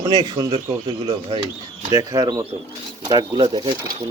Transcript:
অনেক সুন্দর কবুতরগুলো ভাই, দেখার মতো। দাগগুলো দেখায় খুব সুন্দর।